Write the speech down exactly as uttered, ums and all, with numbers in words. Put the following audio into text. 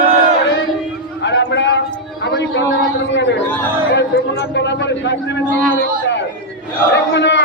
আর আমরা সাময়িক বন্দনা করে নেব। সবাই ব্রহ্মনাথ তোলার পরে শ্বাস নেবেন। তিনবার। ব্রহ্মনাথ।